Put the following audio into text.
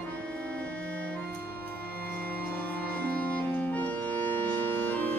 (no speech)